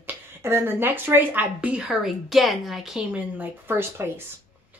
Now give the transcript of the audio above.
And then the next race, I beat her again, and I came in like first place.